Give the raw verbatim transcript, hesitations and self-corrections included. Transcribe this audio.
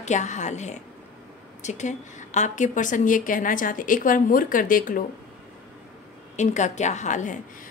क्या हाल है। ठीक है, आपके पर्सन ये कहना चाहते हैं एक बार मुड़ कर देख लो इनका क्या हाल है।